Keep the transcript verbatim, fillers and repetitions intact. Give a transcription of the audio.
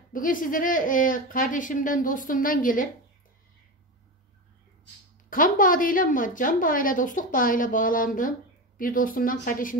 Bugün sizlere e, kardeşimden, dostumdan gelen kan bağı değil ama can bağıyla, dostluk bağıyla bağlandığım bir dostumdan, kardeşimden.